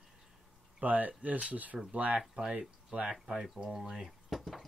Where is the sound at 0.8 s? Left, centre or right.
Right.